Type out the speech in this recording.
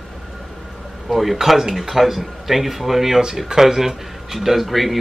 Or your cousin, your cousin. Thank you for putting me on to your cousin. She does great music.